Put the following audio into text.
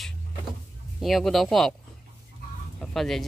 Em algodão com álcool. Pra fazer.